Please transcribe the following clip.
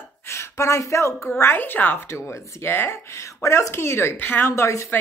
But I felt great afterwards, yeah? What else can you do? Pound those feet.